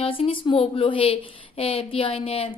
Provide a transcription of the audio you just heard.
نیازی نیست مبلو بیاین.